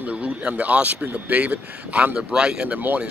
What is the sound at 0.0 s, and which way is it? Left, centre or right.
Speech, right.